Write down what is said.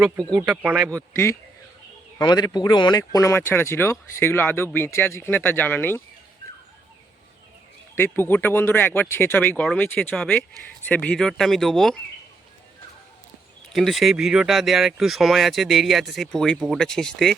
পুরো পুকুরটা পানায় ভর্তি। আমাদের পুকুরে অনেক পোনা মাছ ছাড়া ছিল, সেগুলো আদৌ বেঁচে আছে কিনা তা জানা নেই। তো এই পুকুরটা বন্ধুরা একবার ছেঁচ হবে, এই গরমেই ছেঁচ হবে, সে ভিডিওটা আমি দেবো, কিন্তু সেই ভিডিওটা দেওয়ার একটু সময় আছে, দেরি আছে এই পুকুরটা ছেঁচতে।